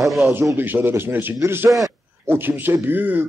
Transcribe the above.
razı olduğu işlerde besmele çekilirse o kimse büyük.